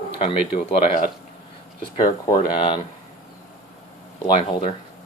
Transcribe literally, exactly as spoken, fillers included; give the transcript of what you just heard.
Kind of made do with what I had. Just paracord and a line holder.